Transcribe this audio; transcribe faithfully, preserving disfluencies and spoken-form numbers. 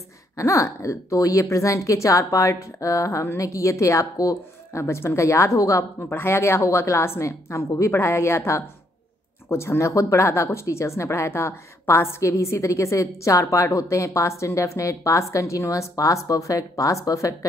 है ना। तो ये प्रेजेंट के चार पार्ट हमने किए थे, आपको बचपन का याद होगा, पढ़ाया गया होगा क्लास में, हमको भी पढ़ाया गया था, कुछ हमने खुद पढ़ा था, कुछ टीचर्स ने पढ़ाया था। पास्ट के भी इसी तरीके से चार पार्ट होते हैं, past indefinite, past continuous, past perfect, past perfect।